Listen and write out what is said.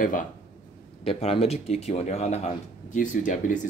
However, the parametric EQ, on the other hand, gives you the ability